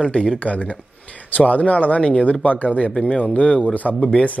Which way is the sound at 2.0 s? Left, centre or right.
Left.